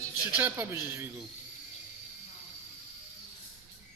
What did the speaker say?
Przyczepa bydzie dźwigoł.